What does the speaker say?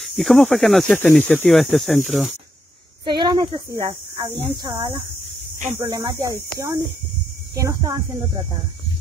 ¿Y cómo fue que nació esta iniciativa, este centro? Se vio la necesidad. Habían chavalas con problemas de adicciones que no estaban siendo tratadas.